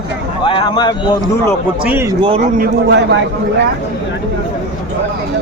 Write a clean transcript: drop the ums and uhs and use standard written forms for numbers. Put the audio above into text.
ভাই আমার বন্ধু লোক, বুঝছিস, গরু নিবু ভাই, ভাই।